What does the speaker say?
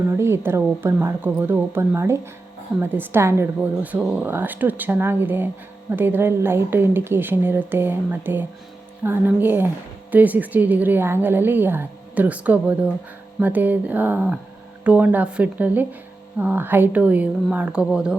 ನೋಡಿ, ಈ ಥರ ಓಪನ್ ಮಾಡ್ಕೋಬೋದು. ಓಪನ್ ಮಾಡಿ ಮತ್ತು ಸ್ಟ್ಯಾಂಡ್ ಇಡ್ಬೋದು. ಸೊ ಅಷ್ಟು ಚೆನ್ನಾಗಿದೆ. ಮತ್ತು ಇದರಲ್ಲಿ ಲೈಟ್ ಇಂಡಿಕೇಷನ್ ಇರುತ್ತೆ. ಮತ್ತು ನಮಗೆ 360 ಡಿಗ್ರಿ ಆ್ಯಂಗಲಲ್ಲಿ ತಿರುಗಿಸ್ಕೋಬೋದು. ಮತ್ತು 2.5 ಫೀಟಲ್ಲಿ ಹೈಟು ಮಾಡ್ಕೋಬೋದು.